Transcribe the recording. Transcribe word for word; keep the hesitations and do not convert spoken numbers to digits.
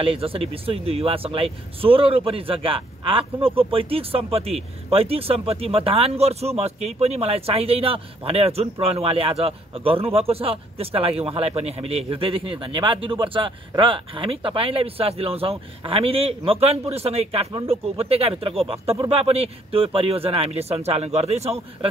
जसरी विश्व हिन्दू युवा सङ्घलाई सोह्र रोपनी जग्गा आफ्नोको पैतृक सम्पत्ति पैतृक सम्पत्ति म दान गर्छु, म केही पनि मलाई चाहिँदैन भनेर जुन प्रण उहाँले आज गर्नुभएको छ, त्यसका लागि उहाँलाई पनि हामीले हृदयदेखि नै धन्यवाद दिनुपर्छ। र हामी तपाईँलाई विश्वास दिलाउँछौँ, हामीले मकवानपुरसँगै काठमाडौँको उपत्यकाभित्रको भक्तपुरमा पनि त्यो परियोजना हामीले सञ्चालन गर्दैछौँ। र।